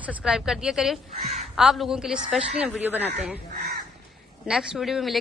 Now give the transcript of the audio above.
Subscribe कर दिया करें। आप लोगों के लिए स्पेशली हम वीडियो बनाते हैं। नेक्स्ट वीडियो में मिलेंगे।